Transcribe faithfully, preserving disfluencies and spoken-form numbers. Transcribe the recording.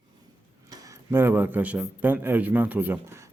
Merhaba arkadaşlar, ben Ercüment Hocam.